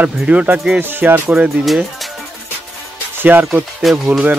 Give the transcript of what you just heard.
আর ভিডিওটাকে শেয়ার করে দিবে, শেয়ার করতে ভুলবে।